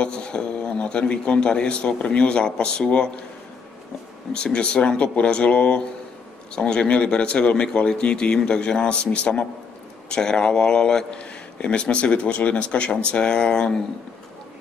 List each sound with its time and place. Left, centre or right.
0.0 s a man's voice: centre
4.3 s a man's voice: centre